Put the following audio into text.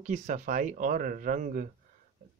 की सफाई और रंग।